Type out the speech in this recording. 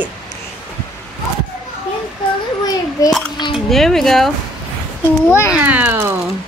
You color with bare hands. There we go. Wow.